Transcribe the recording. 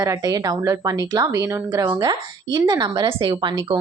அட்டையை டவுன்லோட் பண்ணிக்கலாம். வேணுங்கிறவங்க இந்த நம்பரை சேவ் பண்ணிக்கோங்க.